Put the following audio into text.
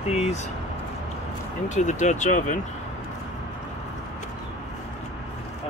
These into the Dutch oven.